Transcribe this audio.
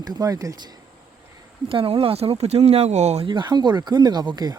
더 봐야 될지. 일단 올라가서 로프 정리하고 이거 한 골을 건너가 볼게요.